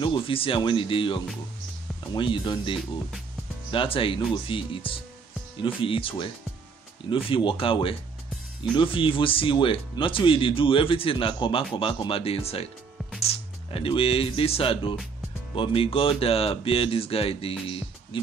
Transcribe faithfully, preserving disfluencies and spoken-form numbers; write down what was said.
No go fit see am when e dey young o, and when you don dey old, that time you no go fit eat, you no fit eat well, you no fit waka well, you no fit even see well. Nothing wey you dey do, everything na comma comma comma dey inside. Anyway, e dey sad o, but may God uh, bear this guy the give.